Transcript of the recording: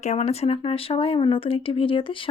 কেমন আছেন আপনারা সবাই? আমার নতুন একটি ভিডিওতে।